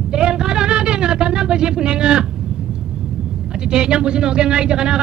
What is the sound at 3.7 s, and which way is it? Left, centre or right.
Speech, right.